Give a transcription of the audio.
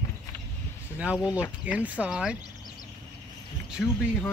So now we'll look inside the 2B.